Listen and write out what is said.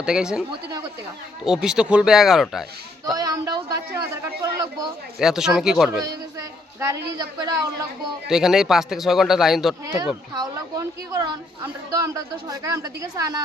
থেকে গেছেন? মতিনগর থেকে। তো অফিস তো খুলবে 11টায়। তো আমরাও বাচ্চার আধার কার্ড করে লাগবো। এত সময় কি করবেন? হয়ে গেছে, গাড়ি রিজার্ভ করে আওয়ার লাগবো। তো এখানে 5 থেকে 6 ঘন্টা লাইন ধরতে থাকবে। হ্যাঁ, খাওয়া লাগবো। এখন কি করন, আমরা তো সরকার আমরা দিকে চায় না।